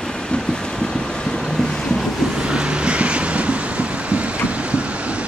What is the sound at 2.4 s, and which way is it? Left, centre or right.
Vehicle, centre.